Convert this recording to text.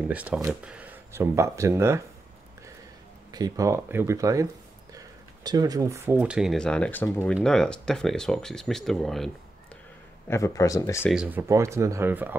This time. Some Baps in there. Key part he'll be playing. 214 is our next number. We know that's definitely a swap because it's Mr. Ryan. Ever present this season for Brighton and Hove.